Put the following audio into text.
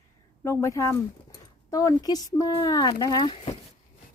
ลงไปทำ ต้นคริสต์มาสนะคะ